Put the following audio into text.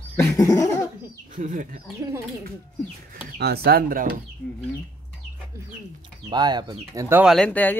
A Sandra, vos. Vaya, pues. Entonces Valente.